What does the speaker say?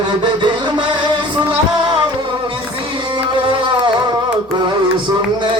दिल मैं सुनाऊं किसी को, कोई सुनने।